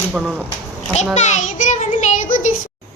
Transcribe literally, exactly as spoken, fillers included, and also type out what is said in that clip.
பண்ணணும். இப்ப இதுல வந்து மெழுகுதி.